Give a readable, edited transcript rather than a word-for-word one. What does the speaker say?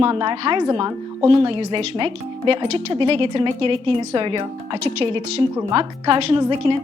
Uzmanlar her zaman onunla yüzleşmek ve açıkça dile getirmek gerektiğini söylüyor. Açıkça iletişim kurmak, karşınızdakinin